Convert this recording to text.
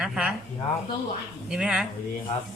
นะคะ พี่น้อง ดีไหมคะ ดีครับ